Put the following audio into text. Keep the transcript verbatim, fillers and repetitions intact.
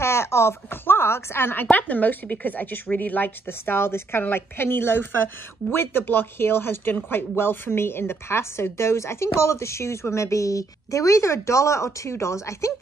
Pair of Clarks, and I grabbed them mostly because I just really liked the style. This kind of like penny loafer with the block heel has done quite well for me in the past. So those, I think all of the shoes were maybe, they were either a dollar or two dollars. I think.